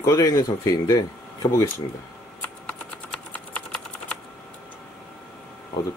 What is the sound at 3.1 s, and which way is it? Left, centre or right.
Typing, centre.